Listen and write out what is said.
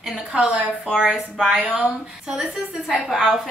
In the color Forest Biome. So this is the type of outfit.